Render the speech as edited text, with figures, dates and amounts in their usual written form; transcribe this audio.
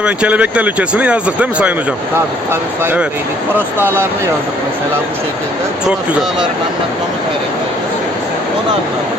Hemen Kelebekler ülkesini yazdık değil mi Sayın Hocam? Tabii Sayın Beyli. Toros Dağları'nı yazdık mesela bu şekilde. Toros Çok güzel. Dağları'nı anlatmamız gerekiyor. Onu anlattık.